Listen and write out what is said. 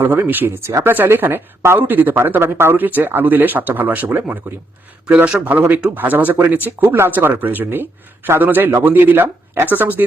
ভালোভাবে মিশিয়ে নিচ্ছি। আপনারা চাইলে এখানে পাউরুটি দিতে পারেন, তবে আমি পাউরুটির চেয়ে আলু দিলে স্বাদটা ভালো আসে বলে মনে করি। প্রিয় দর্শক, ভালোভাবে একটু ভাজা ভাজা করে নিচ্ছি, খুব লালচে করার প্রয়োজন নেই। স্বাদ অনুযায়ী লবণ দিয়ে দিলাম, 1 চা চামচ দিয়ে।